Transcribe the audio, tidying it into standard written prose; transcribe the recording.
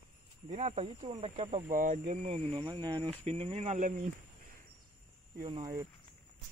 ഇതിനാട്ടോ ഈ ചൂണ്ടക്കാട്ടോ ഭാഗ്യം തോന്നുന്നു. നമ്മൾ നാനോ സ്പിന്നു മീൻ നല്ല മീൻ. അയ്യോ നായ.